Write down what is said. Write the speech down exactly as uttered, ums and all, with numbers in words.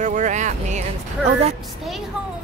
Where we're at, man. Her Oh, that stay home.